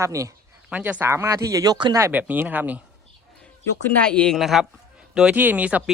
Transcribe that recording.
ครับนี่ มันจะสามารถที่จะยกขึ้นได้แบบนี้นะครับนี่ ยกขึ้นได้เองนะครับ โดยที่มีสปริง